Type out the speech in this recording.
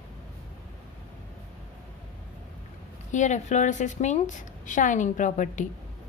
Here effloresces means shining property.